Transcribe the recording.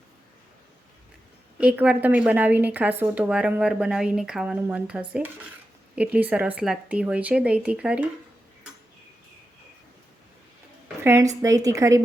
એકવાર તમે બનાવીને ખાશો તો વારંવાર બનાવીને ખાવાનું મન થશે, એટલી સરસ લાગતી હોય છે દહીં તિખારી. ફ્રેન્ડ્સ, દહીં તિખારી.